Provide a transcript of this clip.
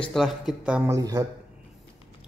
Setelah kita melihat